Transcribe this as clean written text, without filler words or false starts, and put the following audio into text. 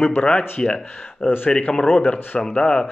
«Мы братья» с Эриком Робертсом, да.